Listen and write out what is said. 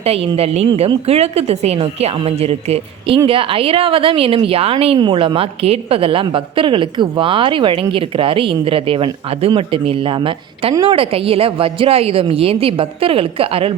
இந்த லிங்கம் கிழக்கு திசையை நோக்கி அமைஞ்சிருக்கு. இங்க ஐராவதம் எனும் யானையின் மூலமா கேட்பதெல்லாம் பக்தர்களுக்கு வாரி வழங்கியிருக்கிறாரு இந்திரதேவன். அது மட்டும் இல்லாம தன்னோட கையில வஜ்ராயுதம் ஏந்தி பக்தர்களுக்கு அருள்.